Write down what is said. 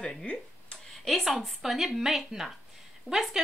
Et sont disponibles maintenant. Où est-ce que